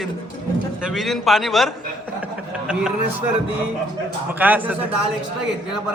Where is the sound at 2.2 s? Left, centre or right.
Centre.